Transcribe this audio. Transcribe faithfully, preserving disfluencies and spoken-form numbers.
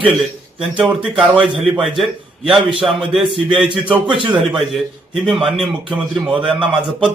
केले त्यांच्यावरती कारवाई झाली पाहिजे. या विषयामध्ये सीबीआयची चौकशी झाली पाहिजे, ही मी माननीय मुख्यमंत्री महोदयांना माझं पत्र.